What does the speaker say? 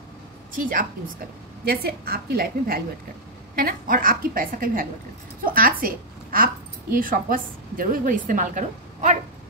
चीज़ आप यूज़ करो जैसे आपकी लाइफ में वैल्यू ऐड करो, है ना, और आपकी पैसा का भी वैल्यू ऐड करो। तो आज से आप ये शॉपर्स जरूर एक बार इस्तेमाल करो और।